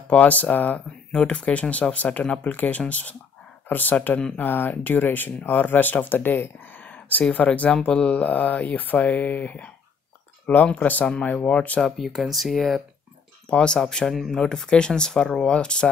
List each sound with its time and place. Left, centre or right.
0.1 s speech: left
6.8 s a sound: left
7.7 s speech: centre
12.0 s speech: centre
13.5 s speech: centre